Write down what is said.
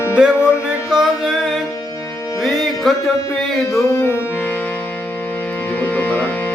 દેવોને કાજે વીખ જ પીધું. જુઓ તો ખરા.